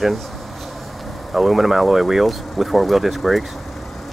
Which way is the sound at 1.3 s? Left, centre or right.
Centre.